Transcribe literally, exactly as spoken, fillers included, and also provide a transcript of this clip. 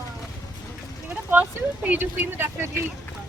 നിങ്ങളുടെ പേഴ്സണൽ പേജസിൽ നിന്ന് ഡെഫിനറ്റ്ലി.